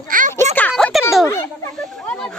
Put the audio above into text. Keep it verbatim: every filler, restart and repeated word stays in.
इसका उत्तर दो।